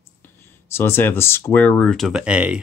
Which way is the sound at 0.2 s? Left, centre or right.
Centre.